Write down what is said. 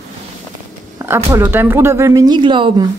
Apollo, dein Bruder will mir nie glauben.